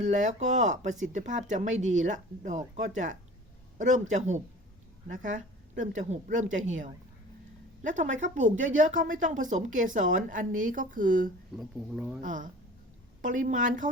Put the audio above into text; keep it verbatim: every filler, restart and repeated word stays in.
แล้วก็ประสิทธิภาพจะไม่ดีละดอกก็จะ เริ่มจะหุบ นะคะ เริ่มจะหุบเริ่มจะเหี่ยว แล้วทำไมเขาปลูกเยอะๆเขาไม่ต้องผสมเกสรอันนี้ก็คือ มาปลูกน้อย เออ ปริมาณเขา